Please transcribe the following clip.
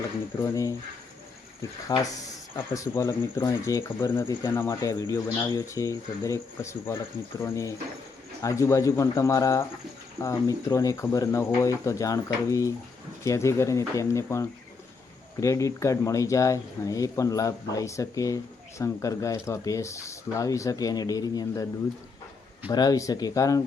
મિત્રોને કે ખાસ આ પશુપાલક મિત્રોને જે ખબર નથી તેના માટે આ વિડીયો બનાવ્યો છે. તો દરેક પશુપાલક મિત્રોને આજુબાજુ પણ તમારા મિત્રોને ખબર ન હોય તો જાણ કરવી, જેથી કરીને તેમને પણ ક્રેડિટ કાર્ડ મળી જાય અને એ પણ લાભ લઈ શકે, સંકર ગાય અથવા ભેંસ લાવી શકે અને ડેરીની અંદર દૂધ ભરાવી શકે. કારણ